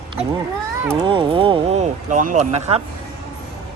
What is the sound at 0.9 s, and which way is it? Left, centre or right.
Speech, centre.